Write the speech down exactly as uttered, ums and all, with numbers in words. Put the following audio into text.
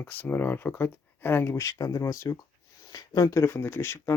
Kısımları var fakat herhangi bir ışıklandırması yok. Ön tarafındaki ışıklandırma.